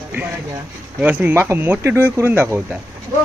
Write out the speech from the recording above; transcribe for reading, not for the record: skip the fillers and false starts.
माका मोठे डोळे करून दाखवता.